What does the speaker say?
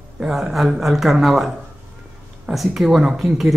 al carnaval. Así que bueno, ¿quién quiere?